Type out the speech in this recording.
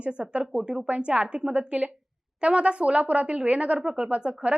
270 कोटी रुपयांची आर्थिक मदत केली. त्यामुळे आता सोलापुरातील रेनगर प्रकल्पाचं खरं